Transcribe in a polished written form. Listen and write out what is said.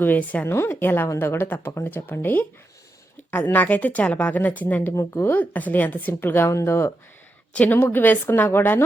వేశాను. ఎలా ఉందో కూడా తప్పకుండా చెప్పండి. అది నాకైతే చాలా బాగా నచ్చిందండి ముగ్గు. అసలు ఎంత సింపుల్గా ఉందో. చిన్న ముగ్గు వేసుకున్నా కూడాను.